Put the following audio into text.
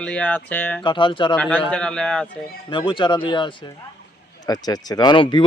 লিয়া আছে, কাঁঠাল চারা লিয়া কাঁঠাল চারা লেয়া আছে। নেবু চারা লিয়া আছে। আচ্ছা আচ্ছা, তার মানে।